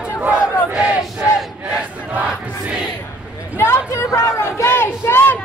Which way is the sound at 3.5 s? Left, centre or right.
Left.